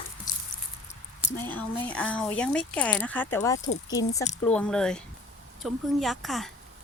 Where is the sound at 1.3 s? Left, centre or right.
Centre.